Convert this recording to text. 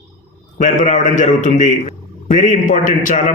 Verb రావడం జరుగుతుంది. Very important, చాలా.